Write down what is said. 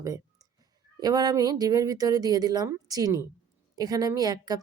এবার আমি ডিমের ভিতরে দিয়ে দিলাম চিনি। এখানে আমি 1 কাপ।